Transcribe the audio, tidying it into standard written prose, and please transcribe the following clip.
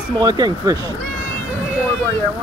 Small kingfish.